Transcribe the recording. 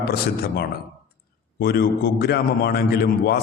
പ്രസിദ്ധമാണ്. ഒരു കുഗ്രാമമാണെങ്കിലും.